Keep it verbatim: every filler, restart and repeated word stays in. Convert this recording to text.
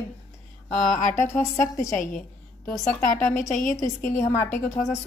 आटा थोड़ा सख्त चाहिए, तो सख्त आटा में चाहिए, तो इसके लिए हम आटे को थोड़ा सा।